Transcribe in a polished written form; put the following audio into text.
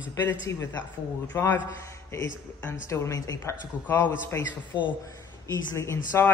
Usability with that four-wheel drive. It is and still remains a practical car with space for four easily inside.